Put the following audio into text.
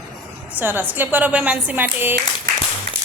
સરસ, ક્લેપ કરો ભાઈ માનસી માટે.